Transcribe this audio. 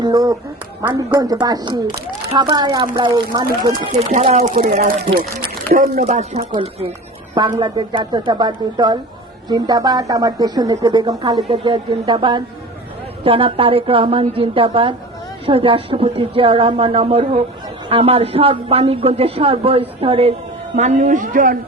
লোক, মানিকগঞ্জবাসী সবাই আমরা এই মানিকগঞ্জকে ঘেরাও করে রাখবো। ধন্যবাদ সকলকে। বাংলাদেশ জাতীয়তাবাদী দল জিন্দাবাদ। আমার দেশনেত্রী বেগম খালেদা জিয়া জিন্দাবাদ, জনাব তারেক রহমান জিন্দাবাদ, শহীদ রাষ্ট্রপতি জিয়াউর রহমান অমর হোক। আমার সব মানিকগঞ্জের সর্বস্তরের মানুষজন।